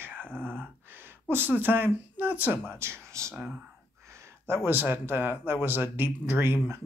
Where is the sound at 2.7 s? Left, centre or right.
Right.